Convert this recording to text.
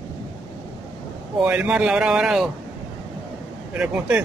O el mar la habrá varado. Pero como ustedes